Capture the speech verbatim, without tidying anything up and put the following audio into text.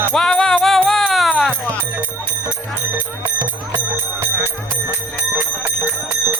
वा वा वा वा.